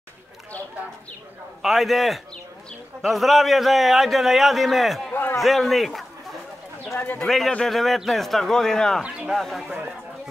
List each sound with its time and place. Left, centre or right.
1.6 s speech: centre
5.1 s a sound: left
5.4 s speech: centre
7.2 s a man's voice: centre
9.0 s speech: centre
9.3 s speech: centre
9.7 s speech: right